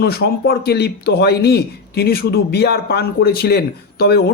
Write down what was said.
সম্পর্কে লিপ্ত হয়নি, তিনি শুধু বিয়ার পান করেছিলেন। তবে।